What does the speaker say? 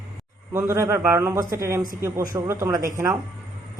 বন্ধুরা, এবার 12 নম্বর সেটের এমসিকিউ প্রশ্নগুলো তোমরা দেখে নাও।